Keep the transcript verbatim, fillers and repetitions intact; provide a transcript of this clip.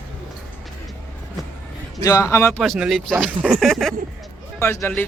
જો, અમાર personal Lipsa, personal.